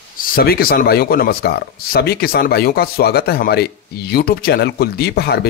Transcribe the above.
सभी किसान भाइयों को नमस्कार। सभी किसान भाइयों का स्वागत है हमारे YouTube channel Kuldeep harvest.